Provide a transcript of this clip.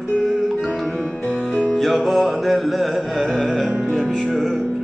Yaban eller yemiş ömrümü.